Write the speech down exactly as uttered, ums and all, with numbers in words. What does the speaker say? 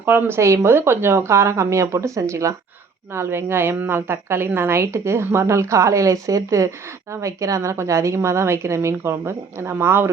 குழம்பு செய்யும்போது கொஞ்சம் காரம் கம்மியாக போட்டு செஞ்சுக்கலாம். நாலு வெங்காயம், நாலு தக்காளி. நான் நைட்டுக்கு மறுநாள் காலையில் சேர்த்து தான் வைக்கிறேன். அதனால் கொஞ்சம் அதிகமாக தான் வைக்கிறேன் மீன் குழம்பு. ஏன்னா மாவு.